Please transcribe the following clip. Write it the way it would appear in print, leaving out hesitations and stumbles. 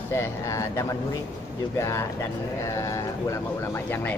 Syekh Damanhuri juga dan ulama-ulama yang lain.